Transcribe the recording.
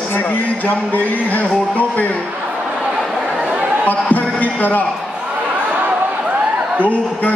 नगी जम गई है होठों पे पत्थर की तरह, डूब कर।